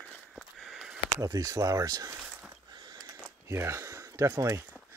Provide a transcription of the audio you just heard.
Of these flowers. Yeah, definitely.